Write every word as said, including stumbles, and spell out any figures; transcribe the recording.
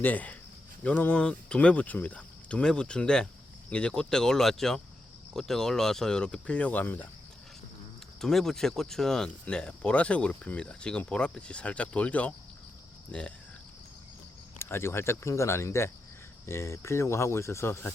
네, 요 놈은 두메부추입니다. 두메부추인데 이제 꽃대가 올라왔죠. 꽃대가 올라와서 이렇게 피려고 합니다. 두메부추의 꽃은 네, 보라색으로 핍니다. 지금 보랏빛이 살짝 돌죠. 네, 아직 활짝 핀 건 아닌데 예, 피려고 하고 있어서 사실.